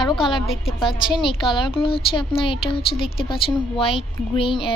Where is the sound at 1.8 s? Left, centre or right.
Centre.